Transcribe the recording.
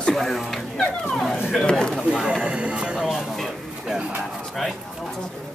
Sweater on. Go ahead and put my Circle on the field. Yeah. Right?